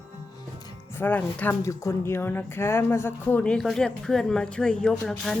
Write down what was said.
ฝรั่งทำอยู่คนเดียวนะคะ เมื่อสักครู่นี้ก็เรียกเพื่อนมาช่วยยกนะคะ